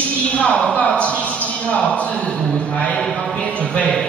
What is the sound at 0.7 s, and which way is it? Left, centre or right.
A man's voice, left.